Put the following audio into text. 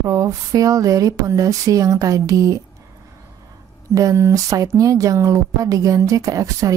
profil dari pondasi yang tadi. Dan site-nya jangan lupa diganti ke.